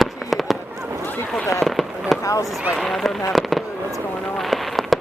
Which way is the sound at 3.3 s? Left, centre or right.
Centre.